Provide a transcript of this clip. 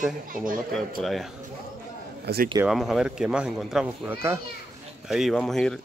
Como el otro de por allá. Así que vamos a ver qué más encontramos por acá. Ahí vamos a ir.